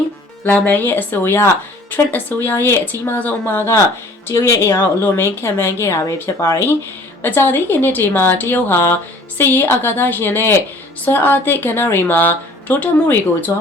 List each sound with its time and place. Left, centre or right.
0.4 s a woman's voice: centre